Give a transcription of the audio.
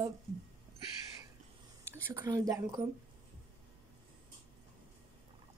شكرا لدعمكم.